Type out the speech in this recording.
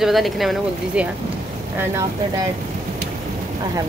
पता लिखने मैंने खुद से है। And after that I have.